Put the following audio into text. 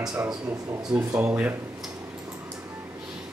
Cells will fall. Will fall, yeah.